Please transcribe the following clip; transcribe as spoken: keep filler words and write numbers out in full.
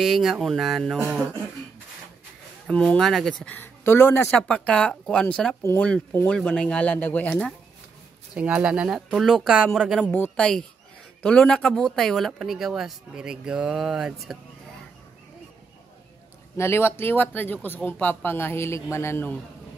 Nga unano. Namunga na gid siya. Tulo na siya pa ka kuan sana pungol pungol ba na ngalan dagway ana. Sa ngalan ana tulo ka murag ng butay. Tulo na ka butay wala pa ni gawas. Very good. So, naliwat-liwat ra jud ko sa kong papa nga hilig mananom.